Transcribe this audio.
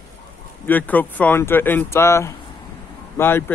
You could find it in there, maybe.